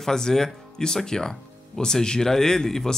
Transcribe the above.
Fazer isso aqui, ó. Você gira ele e você